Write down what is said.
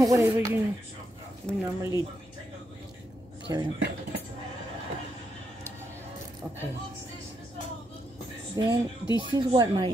Whatever you we normally carry. Okay. Then this is what my